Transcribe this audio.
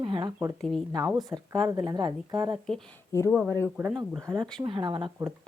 ಹಣ ಕೊಡ್ತೀವಿ. ನಾವು ಸರ್ಕಾರದಲ್ಲಿ ಅಂದರೆ ಅಧಿಕಾರಕ್ಕೆ ಇರುವವರೆಗೂ ಕೂಡ ನಾವು ಗೃಹಲಕ್ಷ್ಮಿ ಹಣವನ್ನು ಕೊಡ್ತೀವಿ.